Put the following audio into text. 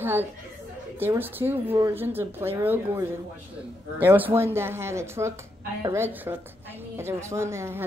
There was two versions of Plarail Gordon. There was one that had a truck, a red truck, and there was one that had